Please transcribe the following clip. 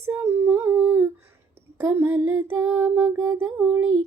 ಕಮಲದ ಮಗದೋಳಿ.